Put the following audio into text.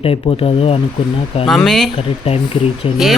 అయిపోతుందో అనుకున్నా, కానీ మమ్మీ? కరెక్ట్ టైంకి రీచ్ అయినా.